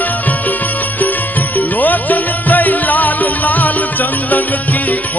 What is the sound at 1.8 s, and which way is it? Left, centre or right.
Music, left.